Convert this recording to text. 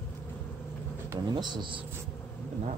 I mean, this is even that.